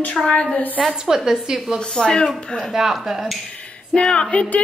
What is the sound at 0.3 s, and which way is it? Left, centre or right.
Speech, left.